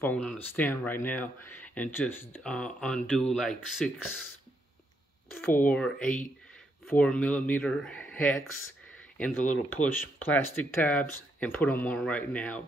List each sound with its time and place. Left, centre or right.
0.0 s speech: centre
5.6 s speech: centre
6.9 s speech: centre